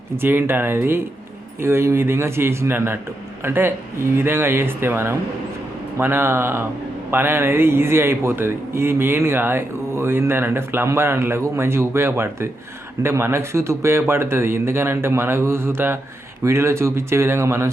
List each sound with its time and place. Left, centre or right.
0.2 s speech: right